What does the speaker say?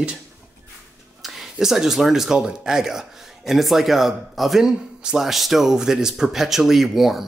This I just learned is called an Aga, and it's like a oven slash stove that is perpetually warm.